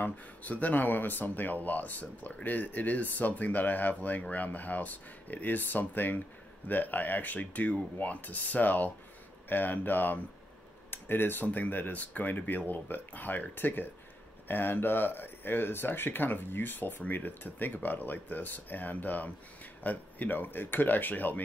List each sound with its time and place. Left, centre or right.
0.0 s speech: left